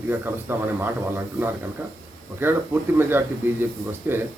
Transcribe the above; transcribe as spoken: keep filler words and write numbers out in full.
కలుస్తామనే మాట వాళ్ళు అంటున్నారు కనుక ఒకవేళ పూర్తి మెజార్టీ బీజేపీ వస్తే.